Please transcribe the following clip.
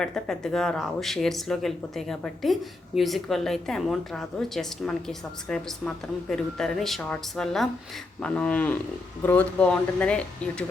పెడితే పెద్దగా రావు, షేర్స్లోకి వెళ్ళిపోతాయి కాబట్టి మ్యూజిక్ వల్ల అయితే అమౌంట్ రాదు. జస్ట్ మనకి సబ్స్క్రైబర్స్ మాత్రం పెరుగుతారని షార్ట్స్ వల్ల మనం గ్రోత్ బాగుంటుందని యూట్యూబ్.